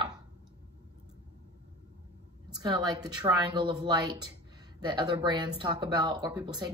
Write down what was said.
It's kind of like the triangle of light that other brands talk about, or people say,